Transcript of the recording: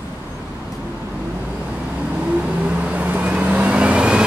(no speech)